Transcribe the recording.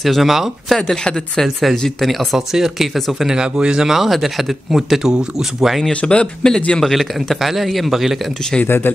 يا جماعة. فهذا الحدث سهل سهل جدا يا أساطير. كيف سوف نلعبه يا جماعة؟ هذا الحدث مدته أسبوعين يا شباب. ما الذي ينبغي لك أن تفعله؟ ينبغي لك أن تشاهد هذا.